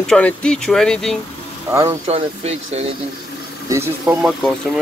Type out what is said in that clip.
Trying to teach you anything. I don't trying to fix anything. This is for my customer.